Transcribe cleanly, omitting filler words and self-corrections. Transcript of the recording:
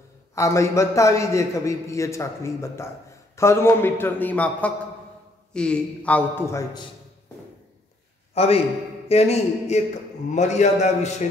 આમાં એ બતાવી દે કે ભાઈ પીએચ આટલી બતાવે. થર્મોમીટરની માફક એ આવતું હોય છે. હવે એની એક મર્યાદા વિશે.